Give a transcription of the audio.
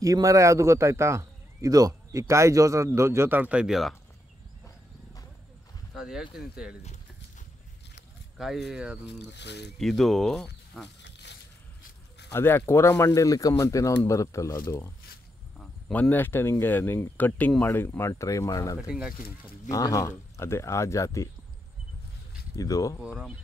ಈ ಮರ ಯಾವುದು ಗೊತ್ತಾಯ್ತಾ? ಇದು ಈ ಕಾಯಿ ಜೋತಾಡ್ತಾ ಇದೆಯಲ್ಲ, ಅದು ಹೇಳ್ತೀನಿ ಅಂತ ಹೇಳಿದ್ರಿ. ಕಾಯಿ ಅದೊಂದು ಇದು ಅದೇ ಆ ಕೋರಮಂಡಲಿಕಮ್ ಅಂತ ಏನೋ ಒಂದು ಬರುತ್ತಲ್ಲ ಅದು. ಮೊನ್ನೆ ಅಷ್ಟೇ ನಿಂಗೆ ಕಟ್ಟಿಂಗ್ ಮಾಡಿ ಮಾಡಿ ಟ್ರೈ ಮಾಡೋಣ ಅಂತ. ಕಟಿಂಗ್ ಹಾಕಿದ್ದೀನಿ ಸರ್. ಹಾಂ ಹಾಂ, ಅದೇ ಆ ಜಾತಿ ಇದು.